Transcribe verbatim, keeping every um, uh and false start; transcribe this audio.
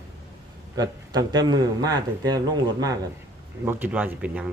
ก็ตั้งแต่มื้อมาตั้งแต่ลงรถมาก็บ่คิดว่าสิเป็นหยัง